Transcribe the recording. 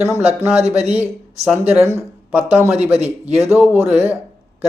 லக்னாதிபதி சந்திரன் 10ஆம் அதிபதி ஏதோ ஒரு.